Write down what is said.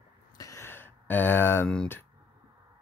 And